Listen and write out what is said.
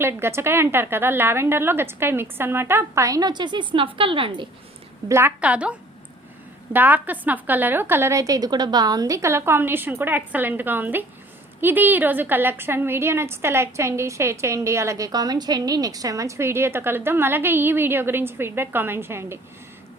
గచ్చకాయ అంటారు కదా, లావెండర్లో గచ్చకాయ మిక్స్ అనమాట. పైన వచ్చేసి స్నఫ్ కలర్ అండి, బ్లాక్ కాదు, dark snuff colour. Colour అయితే ఇది కూడా బాగుంది, కలర్ కాంబినేషన్ కూడా ఎక్సలెంట్గా ఉంది. ఇది ఈరోజు కలెక్షన్. వీడియో నచ్చితే లైక్ చేయండి, షేర్ చేయండి, అలాగే కామెంట్ చేయండి. నెక్స్ట్ టైం మంచి వీడియోతో కలుద్దాం. అలాగే ఈ వీడియో గురించి ఫీడ్బ్యాక్ కామెంట్ చేయండి.